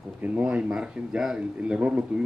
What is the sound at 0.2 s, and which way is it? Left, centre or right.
Speech, centre.